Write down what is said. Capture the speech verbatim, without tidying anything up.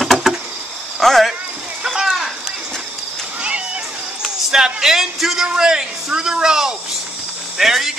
All right. Come on. Step into the ring, through the ropes. There you